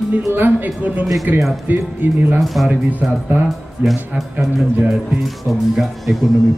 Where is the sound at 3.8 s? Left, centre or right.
Right.